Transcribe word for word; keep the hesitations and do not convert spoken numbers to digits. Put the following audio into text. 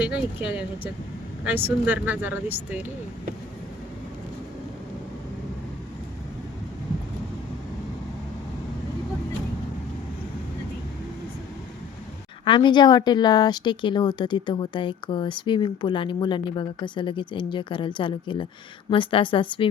नाही ह्याच्यात काय सुंदर नजारा दिसतोय रे. आम्ही ज्या हॉटेलला स्टे केलं होतं तिथं होता एक स्विमिंग पूल आणि मुलांनी बघा कसं लगेच एन्जॉय करायला चालू केलं. मस्त असा स्विमिंग.